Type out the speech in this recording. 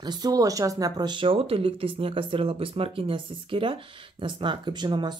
Siūlų aš jos neprašiau, tai lygtais niekas ir labai smarkiai nesiskiria, nes, na, kaip žinoma,